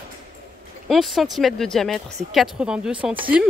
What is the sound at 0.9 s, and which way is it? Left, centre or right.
A woman's voice, centre.